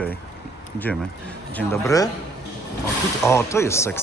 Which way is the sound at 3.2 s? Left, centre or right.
Centre.